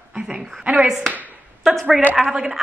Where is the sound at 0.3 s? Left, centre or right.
Right.